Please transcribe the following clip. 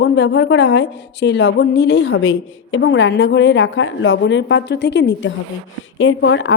ব্যবহার করা হয় সেই লবণ নিলেই হবে এবং রান্নাঘরে রাখা লবণের পাত্র থেকে নিতে হবে। এরপর।